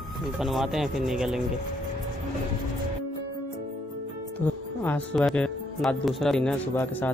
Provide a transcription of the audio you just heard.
बनवाते हैं फिर निकलेंगे। तो आज सुबह के बाद दूसरा दिन है, सुबह के 7।